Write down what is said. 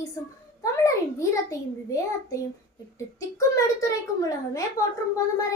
வீசும் தமிழரின் வீரத்தையும் விவேகத்தையும் எட்டு திக்கும் எடுத்துரைக்கும் உலகமே போற்றும் பொதுமறை.